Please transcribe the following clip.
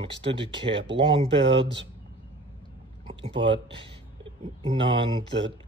Extended cab long beds, but none that